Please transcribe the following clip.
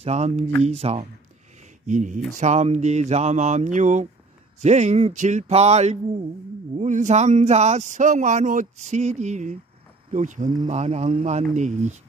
3 2 3 1 2 3 2 3 3 6 생 7 8 9 3 4 성환 5 7 1 요 현만항만내.